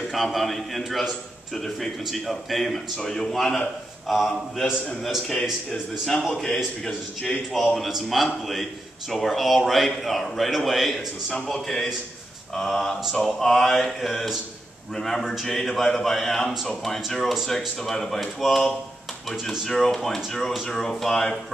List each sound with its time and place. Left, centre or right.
0.1 s a man's voice: centre
5.3 s a man's voice: left
6.3 s a man's voice: centre